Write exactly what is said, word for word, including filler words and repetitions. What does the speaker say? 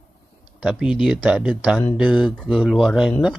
Tapi dia tak ada tanda keluaran lah.